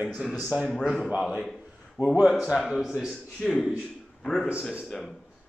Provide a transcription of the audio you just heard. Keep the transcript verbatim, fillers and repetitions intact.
In the same river valley, we worked out there was this huge river system.